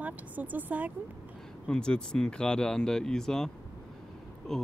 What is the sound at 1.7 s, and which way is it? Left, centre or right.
Speech, centre.